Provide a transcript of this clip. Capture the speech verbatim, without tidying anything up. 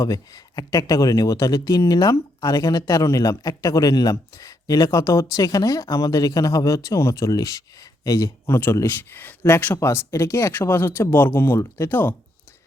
হবে, একটা একটা করে নেব। তাহলে তিন নিলাম আর এখানে তেরো নিলাম, একটা করে নিলাম, নিলে কত হচ্ছে এখানে আমাদের? এখানে হবে হচ্ছে উনচল্লিশ, এই যে উনচল্লিশ। তাহলে একশো পাঁচ, এটা কি একশো পাঁচ হচ্ছে বর্গমূল, তাই তো?